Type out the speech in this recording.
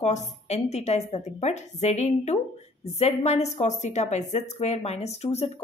Cos n theta is nothing but z into z minus cos theta by z square minus 2z.